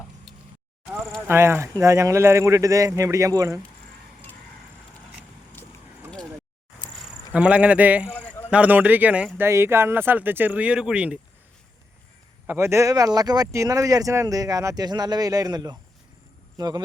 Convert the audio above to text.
ആ ഇതാ ഞങ്ങളെല്ലാവരും കൂടിയിട്ട് ഇതേ മീൻ പിടിക്കാൻ പോവാണ്. നമ്മളങ്ങനെ ദേ നടന്നുകൊണ്ടിരിക്കുകയാണ്. ഇതാ ഈ കാണുന്ന സ്ഥലത്ത് ചെറിയൊരു കുഴിയുണ്ട്. അപ്പോൾ ഇത് വെള്ളമൊക്കെ പറ്റിയെന്നാണ് വിചാരിച്ചിട്ടുണ്ടായിരുന്നത്, കാരണം അത്യാവശ്യം നല്ല വെയിലായിരുന്നല്ലോ. നോക്കുമ്പോൾ.